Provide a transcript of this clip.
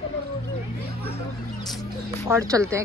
और चलते हैं।